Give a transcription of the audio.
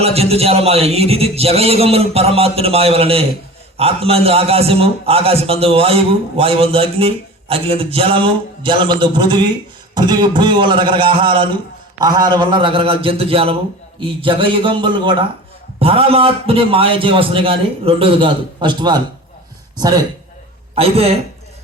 జంతుజాల మాయ. ఈ రీతి జగయుగములు పరమాత్ముని మాయ వలనే ఆత్మ ఆకాశము, ఆకాశమందు వాయువు, వాయువందు అగ్ని, అగ్ని జలము, జలమందు పృథివీ, పృథివీ భూమి వల్ల రకరకాల ఆహారాలు, ఆహారం వల్ల రకరకాల జంతుజాలము. ఈ జగయుగములు కూడా పరమాత్ముని మాయ చేయ వస్తుంది కానీ రెండోది కాదు. First of all సరే, అయితే.